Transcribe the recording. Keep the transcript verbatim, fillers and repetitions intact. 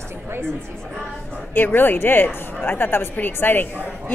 It really did. I thought that was pretty exciting.